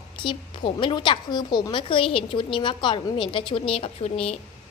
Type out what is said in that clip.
ที่ผมไม่รู้จักคือผมไม่เคยเห็นชุดนี้มาก่อนผมเห็นแต่ชุดนี้กับชุดนี้